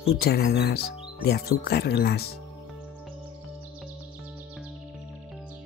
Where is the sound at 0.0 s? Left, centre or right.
Left.